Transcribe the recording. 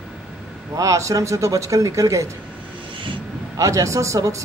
वहां आश्रम से तो बचकर निकल गए थे, आज ऐसा सबक।